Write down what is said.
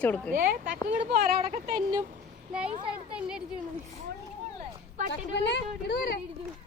കൊടുക്ക്. തക്കും ഇങ്ങോട്ട് പോരാ, അവിടെ തെന്നും. നൈസായിട്ട് തന്നെ അടിച്ചു. ഇങ്ങോട്ട് പോരെ.